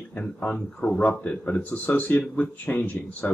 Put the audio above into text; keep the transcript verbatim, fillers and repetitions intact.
And uncorrupted, but it's associated with changing. So